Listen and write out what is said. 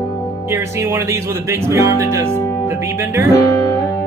You ever seen one of these with a Bigsby arm that does the B-bender?